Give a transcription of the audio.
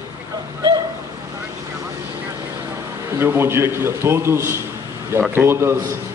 O meu bom dia aqui a todos e a todas.